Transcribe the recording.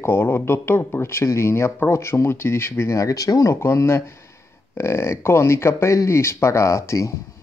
Color, dottor Porcellini, approccio multidisciplinare. C'è uno con i capelli sparati.